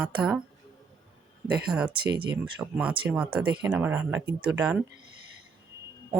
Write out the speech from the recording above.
মাথা দেখা যাচ্ছে, এই যে সব মাছের মাথা। দেখেন আমার রান্না কিন্তু ডান।